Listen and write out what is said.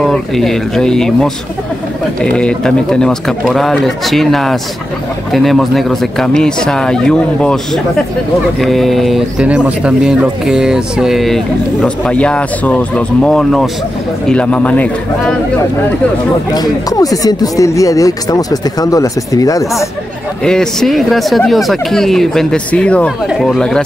Y el rey mozo. También tenemos caporales, chinas, tenemos negros de camisa, yumbos, tenemos también lo que es los payasos, los monos y la mama negra. ¿Cómo se siente usted el día de hoy que estamos festejando las festividades? Sí, gracias a Dios, aquí bendecido por la gracia.